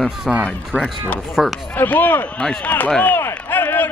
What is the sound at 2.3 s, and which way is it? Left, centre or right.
Speech, centre.